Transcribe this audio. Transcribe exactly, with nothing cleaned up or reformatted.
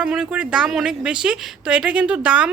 মনে করি দাম অনেক বেশি, তো এটা কিন্তু দাম।